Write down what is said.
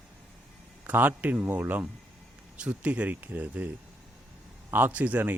காற்றின் மூலம் சுத்திகரிக்கிறது. ஆக்சிஜனை.